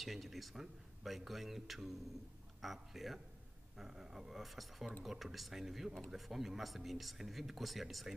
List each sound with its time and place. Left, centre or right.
0.0 s a man's voice: centre